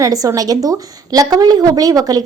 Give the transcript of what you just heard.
ನಡೆಸೋಣ ಎಂದು ಲಕ್ಕವಳ್ಳಿ ಹೋಬಳಿ ಒಕ್ಕಲಿಗ.